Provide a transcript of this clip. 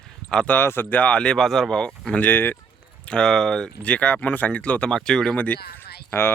आता सध्या आले बाजारभाव म्हणजे जे काय आपण सांगितलं होतं मागच्या व्हिडिओमध्ये.